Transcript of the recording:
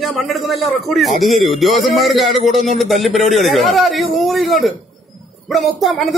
ഞാൻ മണ്ണെടുക്കുന്നെല്ലാം റെക്കോർഡ് ചെയ്തു. അത് ശരി, ഉദ്യോഗസ്ഥന്മാർക്ക് ആരുടെ കൂടെ നിന്നുകൊണ്ട് തല്ലി പരിപാടി കളിക്കുക. ഈ റൂമിൽ ഇരുന്നോണ്ട് ഇവിടെ മൊത്തം.